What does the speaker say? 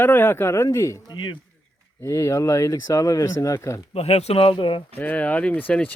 Hakan, rind î? İyiyim. İyi, Allah iyilik sağlık versin Hakan. Bak hepsini aldı ha. He, alim seni.